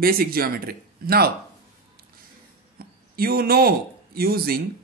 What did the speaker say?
Basic geometry. Now, you know, using